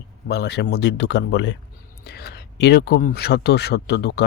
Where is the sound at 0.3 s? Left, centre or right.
Left.